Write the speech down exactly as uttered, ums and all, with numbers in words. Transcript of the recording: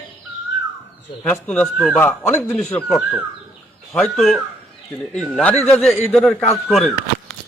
হ্যাস্ত ন্যস্ত বা অনেক জিনিস করতো হয়তো, কিন্তু এই নারীরা যে এই ধরনের কাজ করে।